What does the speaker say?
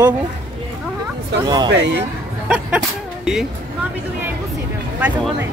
Novo? Uhum. Estamos bem, hein? E? O nome do é impossível, mas eu vou nele.